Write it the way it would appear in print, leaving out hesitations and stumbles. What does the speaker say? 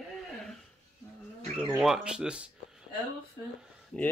I'm gonna watch this elephant.